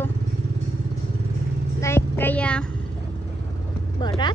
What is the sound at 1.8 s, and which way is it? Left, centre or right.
Speech, centre.